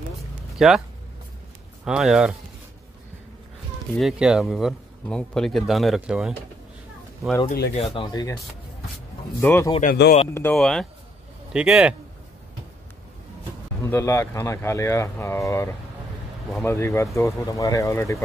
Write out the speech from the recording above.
क्या? हाँ यार, ये क्या है अभी पर मूंगफली के दाने रखे हुए हैं। मैं रोटी लेके आता हूँ, ठीक है। दो सूट हैं, दो दो हैं, ठीक है। अल्हम्दुलिल्लाह खाना खा लिया और मोहम्मद जी के बाद दो सूट हमारे ऑलरेडी।